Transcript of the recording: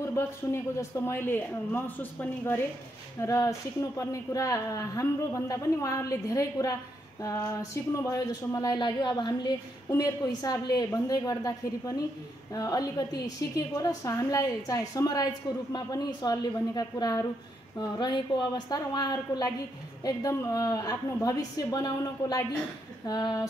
पूर्वक सुनेको जस्तो मैले महसुस पनि गरेँ र सिक्नुपर्ने कुरा हाम्रो भन्दा पनि उहाँहरूले धेरै कुरा सिक्नुभयो जसो मलाई लाग्यो। अब हामीले उमेरको हिसाबले भन्दै गर्दाखेरि पनि अलिकति सिकेको र हामीलाई चाहिँ समराइजको रूपमा पनि सरले भनेका कुराहरू रहेको अवस्था र उहाँहरूको लागि एकदम आफ्नो भविष्य बनाउनको लागि।